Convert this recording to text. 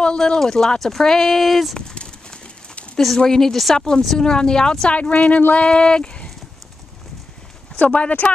A little with lots of praise. This is where you need to supple them sooner on the outside rein and leg. So by the time